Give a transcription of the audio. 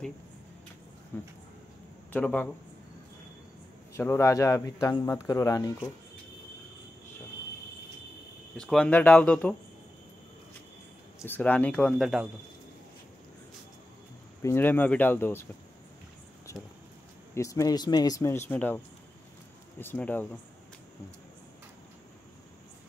चलो भागो, चलो राजा अभी तंग मत करो रानी को। चलो इसको अंदर डाल दो, तो इस रानी को अंदर डाल दो, पिंजरे में अभी डाल दो उसको। चलो इसमें इसमें इसमें इसमें डाल, इसमें डाल दो।